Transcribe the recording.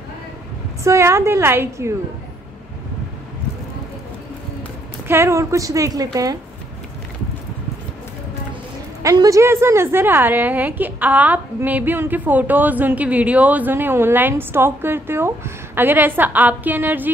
So yeah, they like you. खैर और कुछ देख लेते हैं। एंड मुझे ऐसा नज़र आ रहा है कि आप मे बी उनके फ़ोटोज़, उनकी वीडियोज़, उन्हें ऑनलाइन स्टॉक करते हो। अगर ऐसा आपकी एनर्जी।